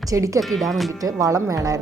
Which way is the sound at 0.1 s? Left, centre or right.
Centre.